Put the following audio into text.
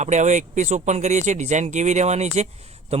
આપણે હવે એક પીસ ઓપન કરીએ છીએ, ડિઝાઇન કેવી રહેવાની છે. તો.